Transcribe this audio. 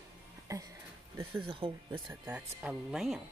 This is a whole, that's a lamp.